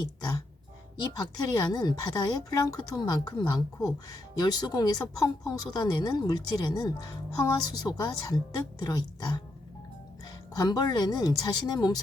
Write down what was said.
있다. 이 박테리아는 바다의 플랑크톤만큼 많고 열수공에서 펑펑 쏟아내는 물질에는 황화수소가 잔뜩 들어있다. 관벌레는 자신의 몸속